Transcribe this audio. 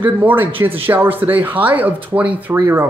Good morning. Chance of showers today, high of 23 around.